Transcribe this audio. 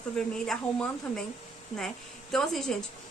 Vermelha, a Romã também, né? Então, assim, gente,